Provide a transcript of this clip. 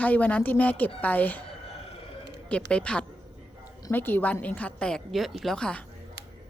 ช่วันนั้นที่แม่เก็บไปผัด ไม่กี่วันเองค่ะ แตกเยอะอีกแล้วค่ะ